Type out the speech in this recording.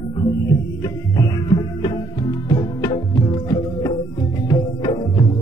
(no speech)